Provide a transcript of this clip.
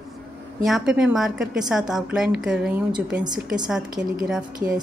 यहाँ पे मैं मार्कर के साथ आउटलाइन कर रही हूँ, जो पेंसिल के साथ कैलीग्राफ किया है।